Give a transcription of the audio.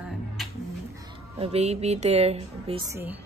My baby there, busy.